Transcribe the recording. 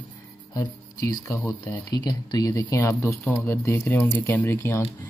हर चीज़ का होता है, ठीक है। तो ये देखें आप दोस्तों, अगर देख रहे होंगे कैमरे की आंख।